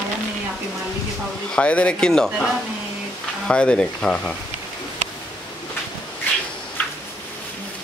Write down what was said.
මේ අපේ මල්ලිගේ පවුලේ 6 දෙනෙක් ඉන්නවා. 6 දෙනෙක්. හා හා.